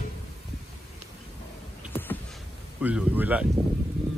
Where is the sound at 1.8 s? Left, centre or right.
Centre.